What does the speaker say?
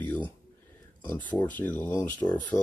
Unfortunately, the Lone Star fell.